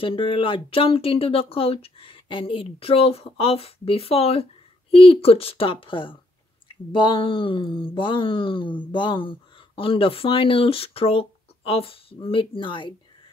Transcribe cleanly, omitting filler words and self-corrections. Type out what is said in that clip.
Cinderella jumped into the coach and it drove off before he could stop her. Bong, bong, bong, on the final stroke of midnight.